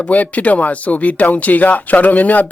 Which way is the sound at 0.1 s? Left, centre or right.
Left.